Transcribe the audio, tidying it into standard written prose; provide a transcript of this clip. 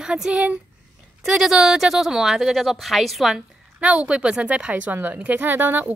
它今天这个叫做什么啊？这个叫做排酸。那乌龟本身在排酸了，你可以看得到那乌。